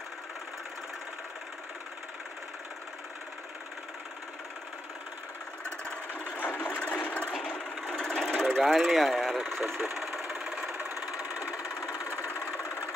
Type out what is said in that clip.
लगाए नहीं आया यार अच्छा से।